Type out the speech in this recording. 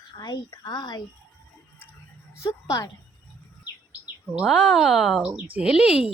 খাই খাই, super. Wow, jelly.